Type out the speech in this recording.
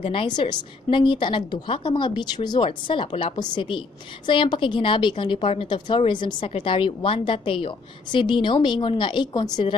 Organizers nangita nagduha ka mga beach resorts sa Lapu-Lapu City. Sa iyang pakighinabi kang Department of Tourism Secretary Wanda Teo, si Dino miingon nga ikonsidera.